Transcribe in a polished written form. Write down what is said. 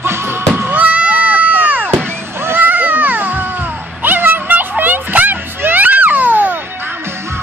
Whoa! Whoa! It was my dreams come true!